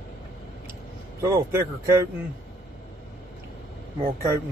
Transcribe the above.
It's a little thicker coating, more coating.